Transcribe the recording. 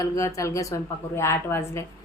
चल ग चल ग, स्वयंपाक करूया, 8 वाजले.